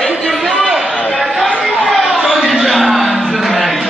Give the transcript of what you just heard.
You can do it! Drunken John's in the